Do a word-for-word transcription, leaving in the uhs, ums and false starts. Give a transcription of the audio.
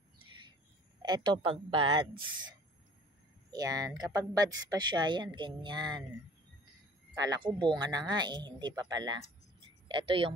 Ito pag buds. Yan. Kapag buds pa siya, yan, ganyan. Kala ko bunga na nga eh, hindi pa pala. Ito yung